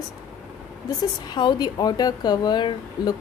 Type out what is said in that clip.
This is how the outer cover